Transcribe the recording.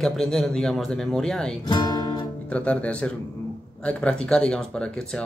Que aprender, digamos, de memoria y tratar de hacer, hay que practicar, digamos, para que sea.